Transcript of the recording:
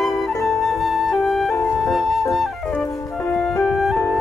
(no speech)